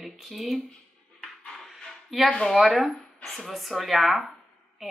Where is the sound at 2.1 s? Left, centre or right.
Centre.